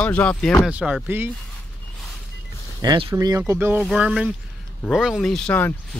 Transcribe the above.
Off the MSRP. As for me, Uncle Bill O'Gorman, Royal Nissan,